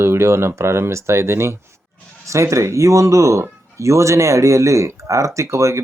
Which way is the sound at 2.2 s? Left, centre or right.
Right.